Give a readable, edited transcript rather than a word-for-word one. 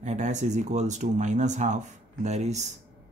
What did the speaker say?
At s is equals to minus half, there is